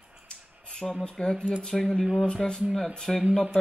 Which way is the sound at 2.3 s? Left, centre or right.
Left.